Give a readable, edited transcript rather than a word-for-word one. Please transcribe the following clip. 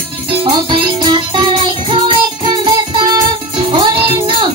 ও ভাই গাতা রাইখো একখান বেতা ওরে।